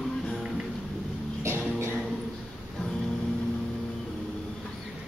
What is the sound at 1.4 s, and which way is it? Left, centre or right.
Music, right.